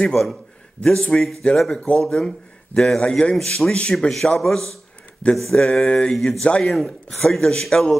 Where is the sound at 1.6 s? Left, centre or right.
Centre.